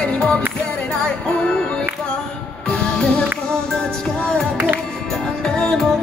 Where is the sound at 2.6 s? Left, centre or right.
Centre.